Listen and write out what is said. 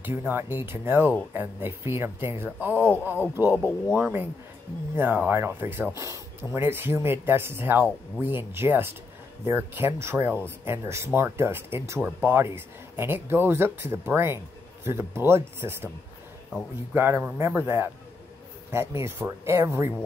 Do not need to know, and they feed them things like, oh, global warming. No, I don't think so. And when it's humid, that's just how we ingest their chemtrails and their smartdust into our bodies, and it goes up to the brain through the blood system. Oh, you got to remember that. That means for everyone.